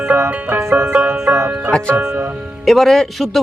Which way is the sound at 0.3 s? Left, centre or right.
Right.